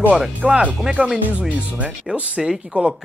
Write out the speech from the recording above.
Agora, claro, como é que eu amenizo isso, né? Eu sei que colocando